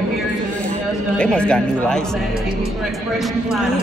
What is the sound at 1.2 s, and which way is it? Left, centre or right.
Speech, centre.